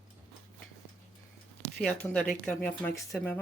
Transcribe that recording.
Fiyatında reklam yapmak istemem.